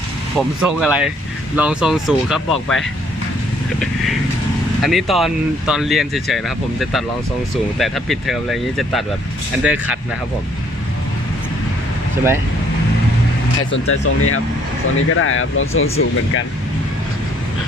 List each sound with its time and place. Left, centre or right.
0.3 s speech: centre
4.8 s speech: centre
13.6 s speech: left